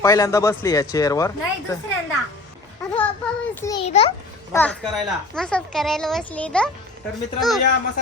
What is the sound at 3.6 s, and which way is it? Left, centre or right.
Speech, centre.